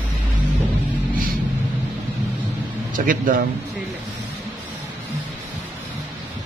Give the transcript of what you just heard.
Sakit dam. Dili.